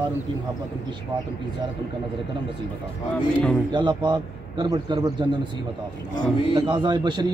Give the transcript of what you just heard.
उनकी मोहब्बत, उनकी शफ़ाअत, उनकी ज़ियारत, उनका नज़र करम नसीब अता। या अल्लाह पाक करवट करवट जन्नत नसीब अता फरमा। तकाज़ा बशरी।